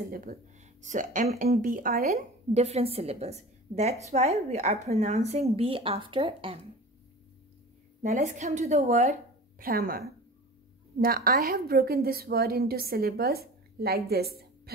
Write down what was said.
Syllable. So M and B are in different syllables. That's why we are pronouncing B after M. Now let's come to the word plumber. Now I have broken this word into syllables like this.